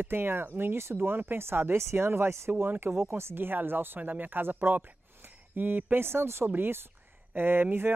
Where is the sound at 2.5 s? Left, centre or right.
Right.